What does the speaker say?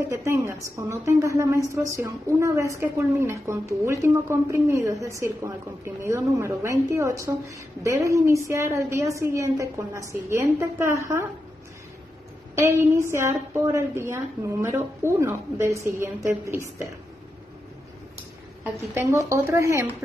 Que tengas o no tengas la menstruación, una vez que culmines con tu último comprimido, es decir, con el comprimido número 28, debes iniciar al día siguiente con la siguiente caja e iniciar por el día número 1 del siguiente blister. Aquí tengo otro ejemplo.